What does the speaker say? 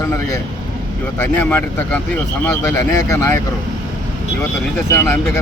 ಶರಣರಿಗೆ ಇವತ್ತು ಅನ್ಯಾಯ ಮಾಡಿರ್ತಕ್ಕಂಥ ಇವತ್ತು ಸಮಾಜದಲ್ಲಿ ಅನೇಕ ನಾಯಕರು ಇವತ್ತು ನಿಜ ಶರಣ ಅಂಬಿಗ.